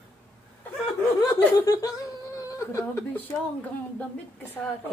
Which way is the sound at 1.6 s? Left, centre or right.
Left.